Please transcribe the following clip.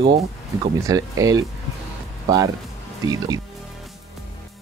Y comienza el partido.